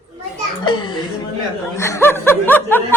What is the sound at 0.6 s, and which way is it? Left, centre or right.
A child's voice, centre.